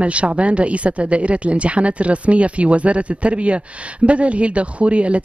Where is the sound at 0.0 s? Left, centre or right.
Right.